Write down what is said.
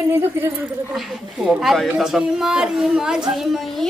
अब का ये दादा? झिमरी मझिमई।